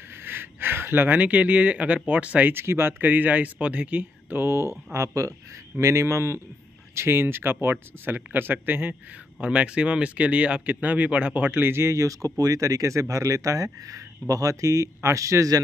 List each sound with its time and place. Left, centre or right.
0.2 s speech: right
2.5 s speech: right
7.0 s speech: right
9.4 s speech: right
11.7 s speech: right